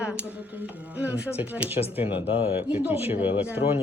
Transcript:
Ну, щоб Це тільки частина, да? Підключив електроніку.